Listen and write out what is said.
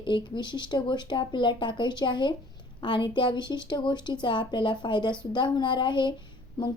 एक विशिष्ट गोष्ट आपल्याला टाकायची आहे आणि त्या विशिष्ट गोष्टीचा आपल्याला फायदासुद्धा होणार आहे. मग.